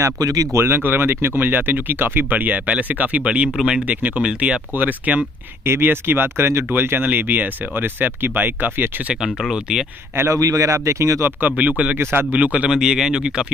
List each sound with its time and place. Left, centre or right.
0.0 s speech: right
0.7 s speech: right
4.7 s speech: right
5.7 s speech: right
6.7 s speech: right
9.1 s speech: centre
10.1 s speech: right
11.4 s speech: right
12.0 s speech: right
12.3 s speech: right
12.6 s speech: centre